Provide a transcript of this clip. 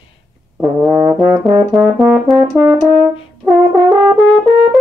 (no speech)